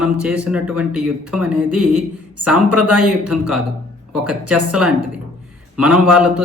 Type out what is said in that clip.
మనం చేసినటువంటి యుద్ధం అనేది సాంప్రదాయ యుద్ధం కాదు, ఒక చెస్ లాంటిది. మనం వాళ్ళతో